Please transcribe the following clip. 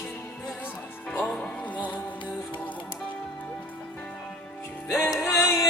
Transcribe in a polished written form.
엉망으로 그대의.